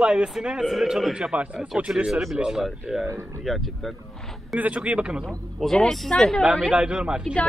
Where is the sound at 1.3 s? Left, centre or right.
Right.